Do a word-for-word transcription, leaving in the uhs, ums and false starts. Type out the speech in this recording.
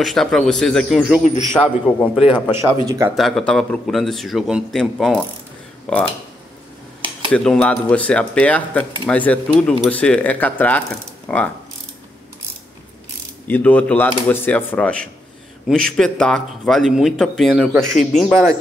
Mostrar pra vocês aqui um jogo de chave que eu comprei, rapaz, chave de catraca. Eu tava procurando esse jogo há um tempão, ó. Ó. Você de um lado você aperta, mas é tudo, você é catraca, ó. E do outro lado você afrouxa. Um espetáculo, vale muito a pena. Eu achei bem baratinho.